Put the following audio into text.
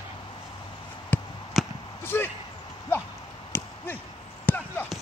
Je suis là. Oui, là, là.